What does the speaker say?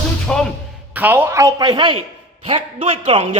ผู้ชมเขาเอาไปให้แพ็คด้วยกล่อง